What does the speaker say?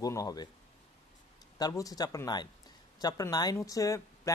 গণ্য হবে। তারপর হচ্ছে চ্যাপ্টার 9। চ্যাপ্টার 9 হচ্ছে।